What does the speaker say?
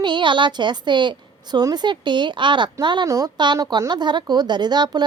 అలా చేస్తే సోమిశెట్టి ఆ రత్నాలను తాను కొన్న ధరకు దరిదాపులలో.